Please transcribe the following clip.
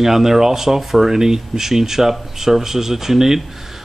On there also for any machine shop services that you need.